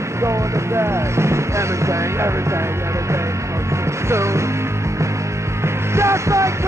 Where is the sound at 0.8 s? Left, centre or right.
Right.